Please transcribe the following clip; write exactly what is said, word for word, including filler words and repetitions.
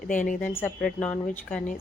దేనికి దాని separate non veg కానీ.